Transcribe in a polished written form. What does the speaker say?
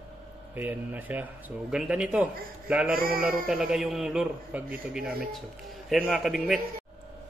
Ayan na siya. So ganda nito. Lalaro-laro talaga yung lure pag ito ginamit. So ayan mga kabingwit.